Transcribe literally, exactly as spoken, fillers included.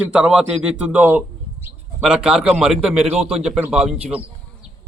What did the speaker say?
తర్వాత ఏదైతుందో మరి ఆ కార్యక్రమం మరింత మెరుగవుతుందని చెప్పని భావించినాం.